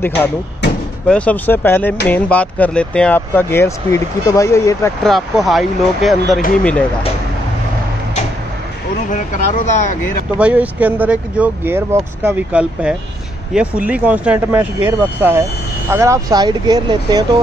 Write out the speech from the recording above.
दिखा दूं। भाई सबसे पहले मेन बात कर लेते हैं आपका गियर स्पीड की। तो भाई ये ट्रैक्टर आपको हाई लो के अंदर ही मिलेगा। तो भाई इसके अंदर एक जो गियर बॉक्स का विकल्प है, ये fully constant mesh gear बक्सा है। अगर आप साइड गियर लेते हैं तो।